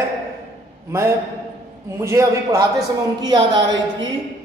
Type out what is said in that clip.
मुझे अभी पढ़ाते समय उनकी याद आ रही थी।